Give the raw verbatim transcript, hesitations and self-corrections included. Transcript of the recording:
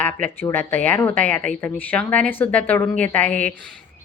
आपला चिवडा तयार होत आहे. आता इथं मी शेंगदाणेसुद्धा तळून घेत आहे.